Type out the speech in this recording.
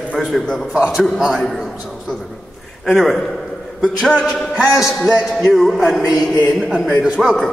Most people have a far too high view of themselves, don't they? Anyway, the church has let you and me in and made us welcome.